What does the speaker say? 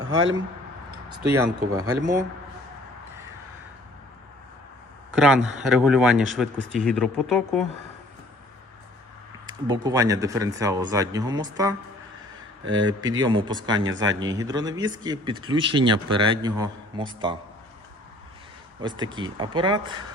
Гальм, стоянкове гальмо, кран регулювання швидкості гідропотоку, блокування диференціалу заднього моста, підйом опускання задньої гідронавіски, підключення переднього моста. Ось такий апарат.